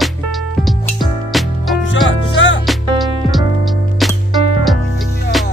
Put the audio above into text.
아, good shot, good shot! 아이고야.